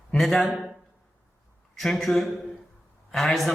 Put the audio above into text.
Neden? Çünkü her zaman.